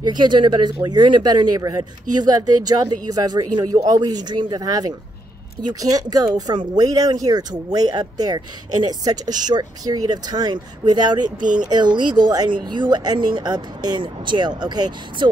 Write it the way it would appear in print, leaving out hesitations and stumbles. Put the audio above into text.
Your kids are in a better school. You're in a better neighborhood. You've got the job that you've ever, you know, you always dreamed of having. You can't go from way down here to way up there in such a short period of time without it being illegal and you ending up in jail, okay? So